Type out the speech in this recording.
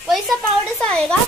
वैसा पाउडर सा आएगा।